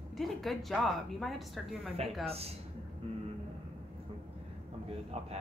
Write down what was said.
You did a good job. You might have to start doing my makeup. Thanks. I'm good. I'll pass.